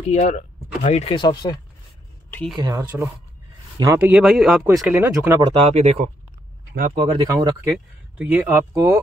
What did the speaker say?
कि यार हाइट के हिसाब से ठीक है यार। चलो यहाँ पे ये भाई आपको इसके लिए ना झुकना पड़ता है। आप ये देखो, मैं आपको अगर दिखाऊं रख के तो ये आपको।